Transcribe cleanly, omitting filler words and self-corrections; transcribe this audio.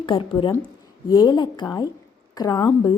கற்பூரம், ஏலக்காய், கிராம்பு.